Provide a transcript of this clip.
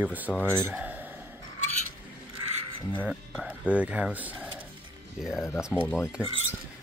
The other side. And that Berghaus. Yeah, that's more like it.